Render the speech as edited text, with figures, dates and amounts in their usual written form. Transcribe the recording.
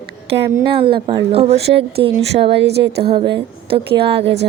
কেমনে আল্লাহ পারলো। অবশ্য একদিন সবারই যেতে হবে, তো কেউ আগে যায়।